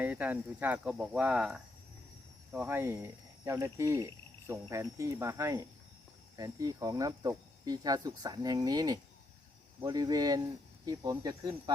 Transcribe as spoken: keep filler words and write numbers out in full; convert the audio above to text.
ท่านสุชาติก็บอกว่า ก็ให้เจ้าหน้าที่ส่งแผนที่มาให้ แผนที่ของน้ำตกปีชาสุขสันต์แห่งนี้นี่ บริเวณที่ผมจะขึ้นไป